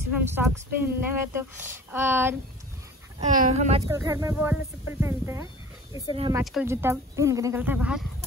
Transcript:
हम सॉक्स पहनने हुए तो, और हम आजकल घर में वो वाला चप्पल पहनते हैं, इसलिए हम आजकल जूता पहन के निकलते हैं बाहर।